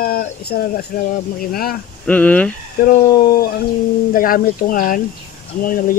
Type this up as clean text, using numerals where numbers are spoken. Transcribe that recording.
Isa na sila makina. Pero ang nagamit ko nga, amo ang nabaligya.